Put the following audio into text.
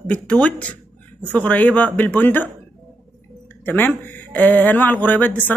بالتوت، وفي غريبة بالبندق. تمام. أنواع الغريبات دي.